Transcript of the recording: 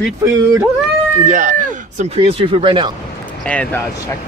Street food. Yeah, some Korean street food right now. And check